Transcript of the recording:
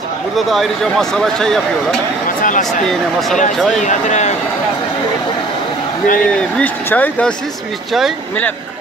Burada da ayrıca masala çay yapıyorlar. Masala. İsteyene masala çay. Which çay das ist? Which çay? Milk.